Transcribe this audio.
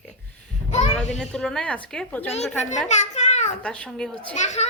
অন্যান্য দিনের তুলনায় আজকে প্রচণ্ড ঠান্ডা, আর তার সঙ্গে হচ্ছে।